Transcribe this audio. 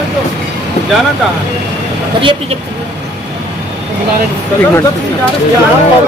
जाना कहाँ? करिए।